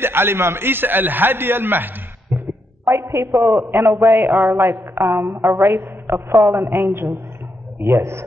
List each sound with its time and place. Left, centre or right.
0.0 s a man's voice: right
2.3 s a sound: right
3.4 s a man's voice: right